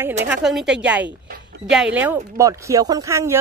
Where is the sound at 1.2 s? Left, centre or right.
Right.